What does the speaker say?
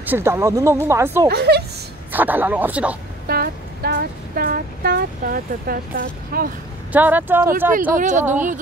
7달러는 너무 많소. 4달러로 합시다. 따따따따따따따따. 짜라짜라짜짜짜. 돌핀 노래가 너무.